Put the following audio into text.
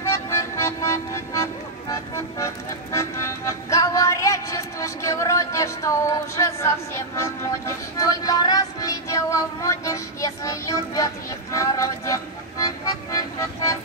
Говорят частушки вроде, что уже совсем не в моде. Только разглядела в моде, если любят их в народе.